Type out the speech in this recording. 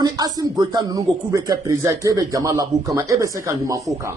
Ni Assimi Goïta ninnu ko k'u bɛ kɛ président ye, k'e bɛ jama lab'u kama, e bɛ se ka ɲuman f'o kan?